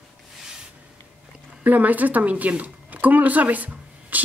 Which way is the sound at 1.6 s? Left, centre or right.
Right.